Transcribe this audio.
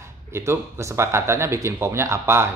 Itu kesepakatannya bikin formnya apa.